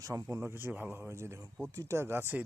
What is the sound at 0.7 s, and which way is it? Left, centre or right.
Speech, right.